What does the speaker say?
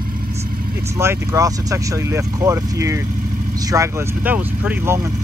It's laid the grass. It's actually left quite a few stragglers, but that was pretty long and